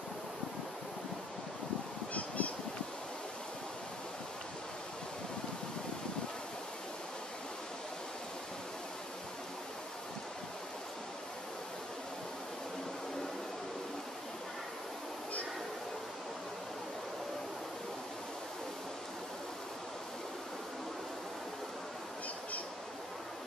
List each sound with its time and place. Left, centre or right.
2.1 s goose: left